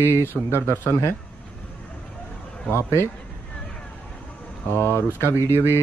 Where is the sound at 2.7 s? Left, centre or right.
Left.